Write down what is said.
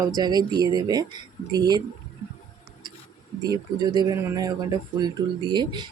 সব জায়গায় দিয়ে দেবে, দিয়ে দিয়ে পুজো দেবেন মনে হয় ওখানটা ফুল টুল দিয়ে।